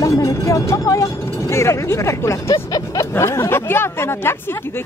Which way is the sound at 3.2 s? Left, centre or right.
Left.